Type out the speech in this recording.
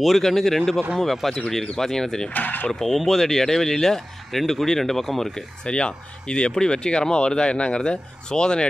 ஒரு கண்ணுக்கு ரெண்டு பக்கமும் வெப்பாத்தி குழி இருக்குது. பார்த்தீங்கன்னா தெரியும், ஒரு இப்போ 9 அடி இடைவெளியில் ரெண்டு குழி ரெண்டு பக்கமும் இருக்குது. சரியா? இது எப்படி வெற்றிகரமாக வருதா என்னங்கிறத சோதனை.